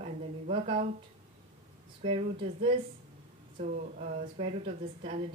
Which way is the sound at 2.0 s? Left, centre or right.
Centre.